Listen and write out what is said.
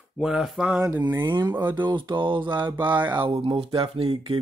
When I find the name of those dolls I buy, I will most definitely give